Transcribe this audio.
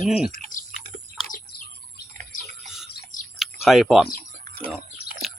ไข่พร้อมเนาะ